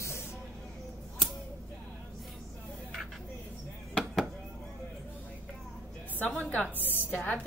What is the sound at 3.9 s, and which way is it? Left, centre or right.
Chop, centre.